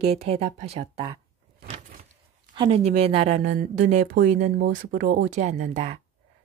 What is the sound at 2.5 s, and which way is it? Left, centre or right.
A woman's voice, right.